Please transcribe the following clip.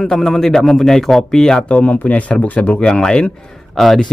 Teman-teman tidak mempunyai kopi atau mempunyai serbuk-serbuk yang lain, di